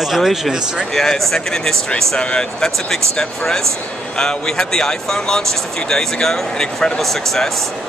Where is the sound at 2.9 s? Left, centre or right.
Centre.